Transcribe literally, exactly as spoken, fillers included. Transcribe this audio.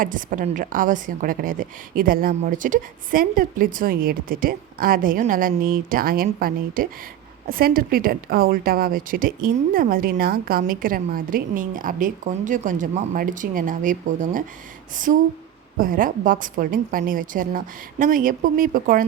Adjust பண்ணுன்ற அவசியம் கூட கிடையாது. இதெல்லாம் முடிச்சுட்டு சென்டர் ப்ளீட்ஸும் எடுத்துகிட்டு அதையும் நல்லா நீட்டாக அயன் பண்ணிவிட்டு சென்டர் ப்ளீட்டை உல்ட்டாவாக வச்சுட்டு இந்த மாதிரி நான் காமிக்கிற மாதிரி நீங்கள் அப்படியே கொஞ்சம் கொஞ்சமாக மடிச்சிங்கனாவே போதுங்க, சூப்பராக பாக்ஸ் ஃபோல்டிங் பண்ணி வச்சிடலாம். நம்ம எப்போவுமே இப்போ குழந்தை.